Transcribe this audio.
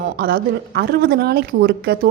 அதாவது 60 நாளைக்கு ஒருக்க.